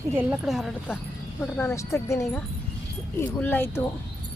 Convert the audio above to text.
ಇದೆಲ್ಲ ಕಡೆ ಹರಡುತ್ತೆ ನೋಡ್ರಿ. ನಾನು ಎಷ್ಟು ತೆಗ್ದೀನಿ ಈಗ. ಈ ಹುಲ್ಲಾಯಿತು.